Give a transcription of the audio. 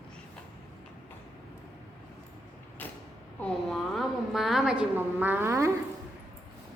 ओमा मम्मा, माझी मम्मा.